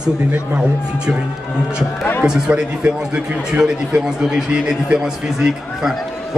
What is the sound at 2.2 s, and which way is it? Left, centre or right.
A man's voice, centre.